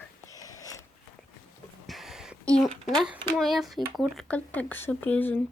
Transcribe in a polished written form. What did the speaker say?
I moja figurka tak się prezentuje.